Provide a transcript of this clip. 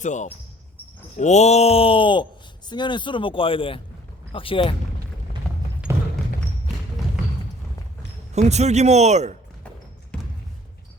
오, 승현은 술을 먹고 와야 돼. 확실해. 흥출기몰.